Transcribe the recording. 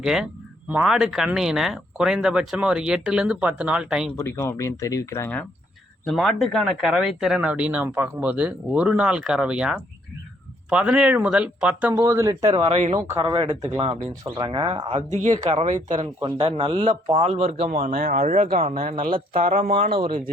மாடு கண்ணினை குறைந்தபட்சமாக ஒரு 8லேருந்து 10 நாள் டைம் பிடிக்கும் அப்படின்னு தெரிவிக்கிறாங்க. இந்த மாட்டுக்கான கறவை திறன் அப்படின்னு நாம் பார்க்கும்போது ஒரு நாள் கறவையாக 17 முதல் 19 லிட்டர் வரையிலும் கறவை எடுத்துக்கலாம் அப்படின்னு சொல்கிறாங்க. அதிக கறவை திறன் கொண்ட நல்ல பால் வர்க்கமான அழகான நல்ல தரமான ஒரு.